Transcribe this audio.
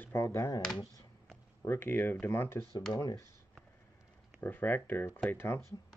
Paul Dimes. Rookie of Domantas Sabonis. Refractor of Klay Thompson.